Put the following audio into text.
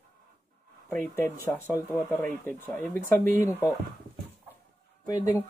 Rated siya, saltwater rated siya. Ibig sabihin po, pwedeng